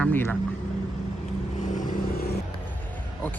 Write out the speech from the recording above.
นี่ละ โอเ